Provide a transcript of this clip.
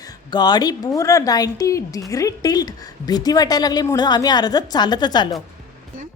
गाडी पूर्ण 90 degree tilt. भीती वाटायला लागली म्हणून आम्ही अर्धच चालतच आलो.